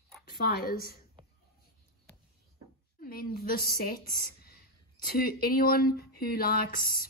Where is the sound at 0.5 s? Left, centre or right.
Left.